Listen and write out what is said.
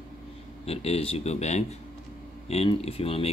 It is you go back, and if you want to make